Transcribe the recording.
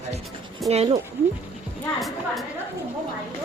ไงลูก